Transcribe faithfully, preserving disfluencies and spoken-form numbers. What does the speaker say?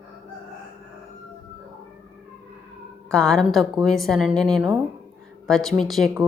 కారం తక్కువ వేసానండి నేను, పచ్చిమిర్చి ఎక్కువ.